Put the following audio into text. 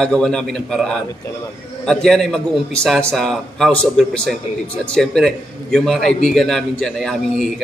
Gagawa namin ng paraan. At yan ay mag-uumpisa sa House of Representatives. At siyempre, yung mga kaibigan namin dyan ay aming.